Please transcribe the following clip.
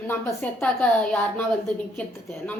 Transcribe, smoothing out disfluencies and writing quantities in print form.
நம்ம செத்தாக்கா யாருன்னா வந்து நிற்கிறதுக்கு. நம்ம.